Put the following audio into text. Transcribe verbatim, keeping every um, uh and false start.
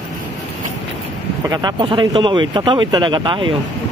Pagkatapos natin tumawid, tatawid talaga tayo.